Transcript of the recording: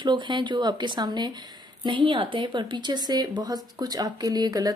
लोग हैं जो आपके सामने नहीं आते हैं पर पीछे से बहुत कुछ आपके लिए गलत।